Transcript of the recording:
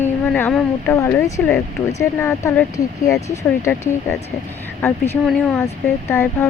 মানে আমার মুডটা ভালোই ছিল একটু, যে না তাহলে ঠিকই আছি, শরীরটা ঠিক আছে, আর পিসিমণিও আসবে, তাই।